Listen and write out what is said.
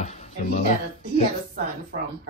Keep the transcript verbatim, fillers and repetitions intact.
And he had a he had a son from her.